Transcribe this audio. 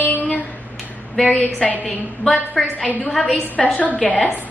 Very exciting. But first, I do have a special guest.